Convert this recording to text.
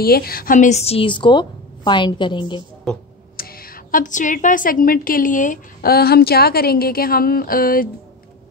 लिए हम इस चीज़ को फाइंड करेंगे। अब straight wire segment के लिए हम क्या करेंगे कि हम